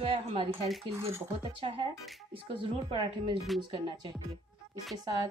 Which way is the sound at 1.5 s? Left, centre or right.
Right.